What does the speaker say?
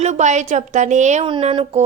Bye చెప్తానే ఉన్నాను.